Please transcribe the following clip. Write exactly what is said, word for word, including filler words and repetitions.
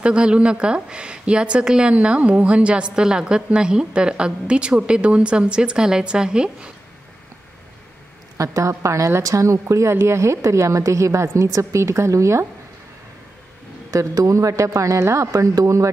घालू नका, या चकल्यांना मोहन जास्त लागत नाही, तर अगदी छोटे दोन चमचेच घालायचं आहे. आता पाण्याला छान उकळी आली आहे, तर यामध्ये हे भाजणीचं पीठ घालूया. तर दोन वाट्या पाण्याला आपण दोन वाट्या.